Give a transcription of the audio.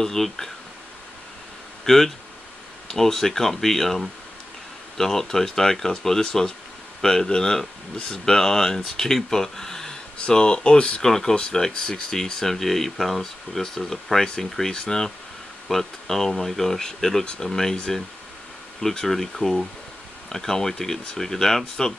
Look good. Obviously can't beat the Hot Toys diecast, but this one's better than it. This is better and it's cheaper. So obviously it's gonna cost like 60, 70, 80 pounds because there's a price increase now. But oh my gosh, it looks amazing. Looks really cool. I can't wait to get this figure down. Start.